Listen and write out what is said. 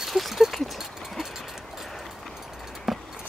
Just look at.